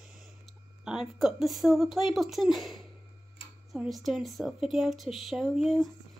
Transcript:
I've got the silver play button. So I'm just doing this little video to show you.